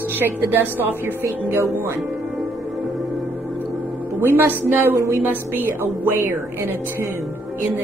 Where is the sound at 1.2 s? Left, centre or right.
Right.